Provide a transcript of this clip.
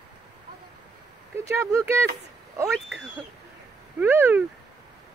Good job, Lucas. Oh, it's cool. Woo!